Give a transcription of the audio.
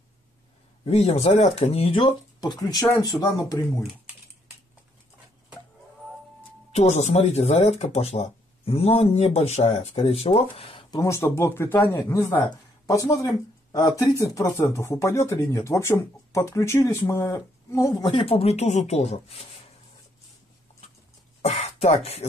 Видим, зарядка не идет. Подключаем сюда напрямую. Тоже, смотрите, зарядка пошла. Но небольшая, скорее всего. Потому что блок питания, не знаю. Посмотрим, 30% упадет или нет. В общем, подключились мы, ну, и по Bluetooth тоже. Так,